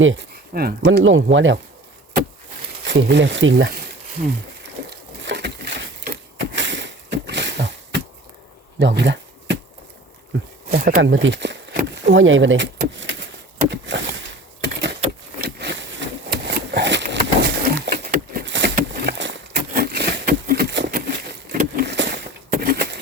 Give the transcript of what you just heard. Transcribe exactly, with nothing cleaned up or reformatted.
นี่ อืม มันลงหัวแล้ว นี่นี่ไงติ่งนะ อืม เอาดอกนี้ละอืมเอาสักกันมาทีหัวใหญ่ไปเลย